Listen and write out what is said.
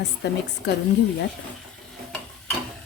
मस्त मिक्स करून घेऊयात.